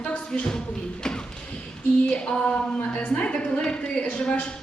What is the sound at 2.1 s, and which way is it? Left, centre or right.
A woman's voice, centre.